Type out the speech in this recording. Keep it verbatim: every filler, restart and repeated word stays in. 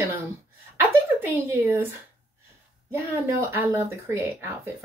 And um, I think the thing is, y'all know I love to create outfit.